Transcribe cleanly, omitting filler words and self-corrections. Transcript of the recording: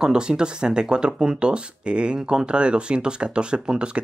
Con 264 puntos en contra de 214 puntos que